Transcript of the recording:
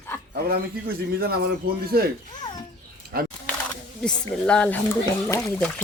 আবার আমি কি কইছি, মিজান আমার ফোন দিছে। বিসমিল্লাহ, আলহামদুলিল্লাহ। এই দেখেন।